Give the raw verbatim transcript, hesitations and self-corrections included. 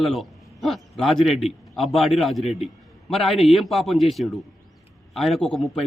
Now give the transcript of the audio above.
రాజిరెడ్డి, అబ్బాడి రాజిరెడ్డి. మరి ఆయన ఏం పాపం చేసిండు? ఆయనకు ఒక ముప్పై.